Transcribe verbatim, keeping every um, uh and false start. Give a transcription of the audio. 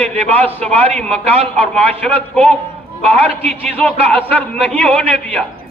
लिबास, सवारी, मकान और माशरत को बाहर की चीजों का असर नहीं होने दिया।